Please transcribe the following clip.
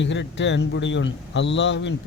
நிகரற்ற அன்புடையோன் அல்லாஹ்வின்.